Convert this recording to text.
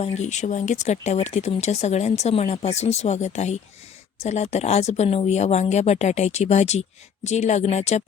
शुभांगीच कट्ट्यावरती तुमच्या सगळ्यांचं मनापासून स्वागत आहे. चला तर आज बनवूया वांग्या बटाट्याची भाजी, जी लग्नाच्या.